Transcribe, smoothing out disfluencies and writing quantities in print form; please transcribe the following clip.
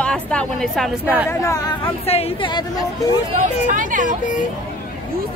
I stop when it's time to stop. No, I'm saying you can add a little beep, beep, beep, beep.